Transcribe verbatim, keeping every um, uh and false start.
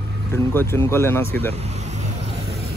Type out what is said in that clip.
ढुनको चुनको लेना इधर।